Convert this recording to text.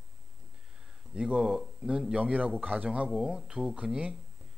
이거는 0이라고 가정하고 두 근이